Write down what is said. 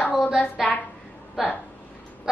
Hold us back, but.